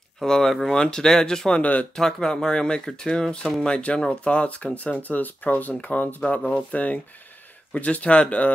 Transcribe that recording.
Hello everyone. Today I just wanted to talk about Mario Maker 2, some of my general thoughts, consensus, pros and cons about the whole thing. We just had